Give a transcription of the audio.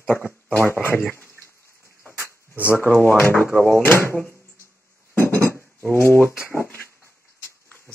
Так, давай, проходи. Закрываем микроволновку. Вот.